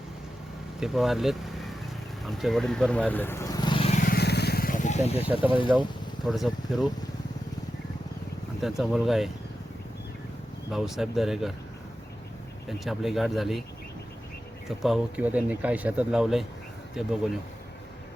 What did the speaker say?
ते पण वारलेत, आमचे वडील पण वारलेत. आपण त्यांच्या शेतामध्ये जाऊ, थोडंसं फिरू. आणि त्यांचा मुलगा आहे भाऊसाहेब दरेकर, त्यांची आपली गाठ झाली तर पाहू किंवा त्यांनी काय शेतात लावलं आहे ते बघून येऊ.